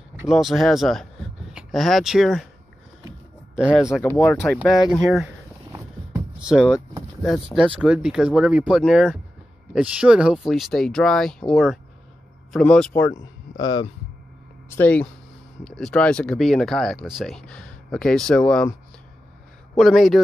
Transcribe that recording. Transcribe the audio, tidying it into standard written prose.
It also has a hatch here that has like a watertight bag in here. So that's good, because whatever you put in there, it should hopefully stay dry, or for the most part, stay as dry as it could be in a kayak, let's say. Okay, so what I may do